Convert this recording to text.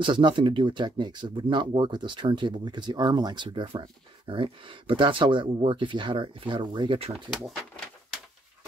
This has nothing to do with Technics. It would not work with this turntable because the arm lengths are different. All right, but that's how that would work if you had a Rega turntable.